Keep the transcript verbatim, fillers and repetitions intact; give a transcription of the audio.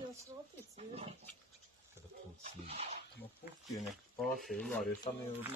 Kada pusti. Ma pusti je nek pase, ular je samo je.